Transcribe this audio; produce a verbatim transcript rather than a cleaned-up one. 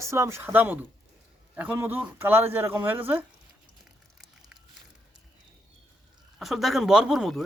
আসলাম সাদা মধু, এখন মধুর কালার যেরকম হয়ে গেছে। আসলে দেখেন ভরপুর মধু।